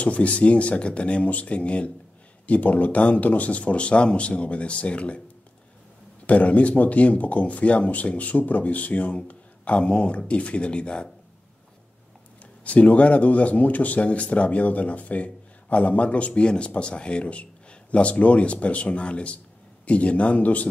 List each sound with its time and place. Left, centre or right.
0.0 s speech: left
6.2 s speech: left
12.6 s speech: left